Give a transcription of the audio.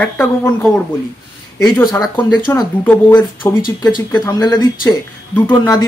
একটা গোপন খবর বলি, এই যে সারাক্ষণ দেখছো না দুটো বউয়ের ছবি চিপকে চিপকে থাম্বনেলে দিচ্ছে, দুটো না।